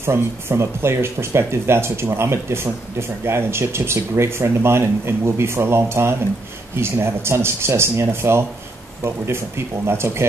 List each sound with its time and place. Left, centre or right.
0.0 s speech: right
9.8 s speech: right